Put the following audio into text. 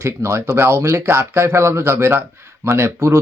ঠিক নয়। তবে আওয়ামী লীগকে আটকায় ফেলানো যাবে না, মানে পুরো।